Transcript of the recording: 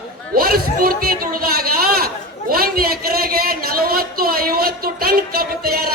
ವರ್ಷ ಪೂರ್ತಿ ದುಡ್ದಾಗ ಒಂದ್ ಎಕರೆಗೆ 40-50 ಟನ್ ಕಬ್ಬು ತಯಾರ.